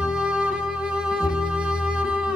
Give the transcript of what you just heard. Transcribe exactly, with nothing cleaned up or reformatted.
(no speech)